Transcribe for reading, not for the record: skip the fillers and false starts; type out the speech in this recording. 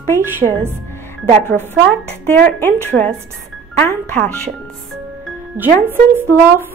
Spaces that reflect their interests and passions. Jensen's love